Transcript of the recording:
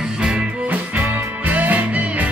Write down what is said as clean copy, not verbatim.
(no speech)